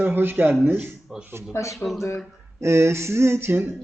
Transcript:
Hoş geldiniz. Hoş bulduk. Hoş bulduk. Sizin için